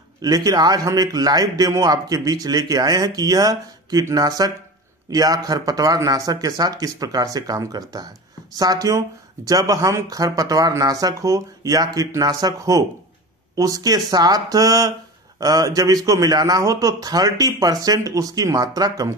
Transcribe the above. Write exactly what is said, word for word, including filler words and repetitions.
लेकिन आज हम एक लाइव डेमो आपके बीच लेके आए हैं कि यह कीटनाशक या खरपतवार नाशक के साथ किस प्रकार से काम करता है। साथियों, जब हम खरपतवार नाशक हो या कीटनाशक हो उसके साथ जब इसको मिलाना हो तो तीस परसेंट उसकी मात्रा कम।